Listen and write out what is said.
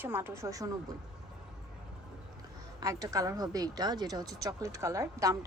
মাত্র 690। আরেকটা কালার হবে এটা, যেটা হচ্ছে চকলেট কালার, দাম।